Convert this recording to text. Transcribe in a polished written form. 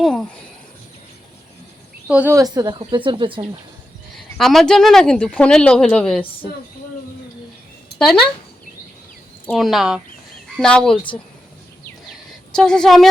তোজো এসছে দেখো পেছন পেছন, আমার জন্য না কিন্তু ফোনের লোভে লোভে এসছে, তাই না? ও না না বলছে। চ চ চ, আমি।